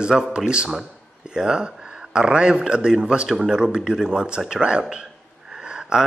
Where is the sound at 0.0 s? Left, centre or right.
Centre.